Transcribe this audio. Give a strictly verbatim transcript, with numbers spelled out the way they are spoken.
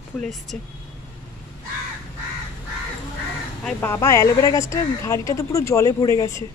ফুল এসছে। আর বাবা, অ্যালোভেরা গাছটার ঘাড়িটা তো পুরো জলে ভরে গেছে।